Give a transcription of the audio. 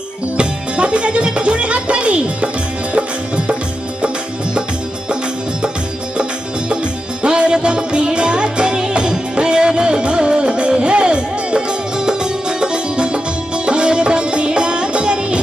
বাপিদার জন্য একটা জোরে হাত তালি। হরদম পীড়া তেরি হর হো। হরদম পীড়া তেরি।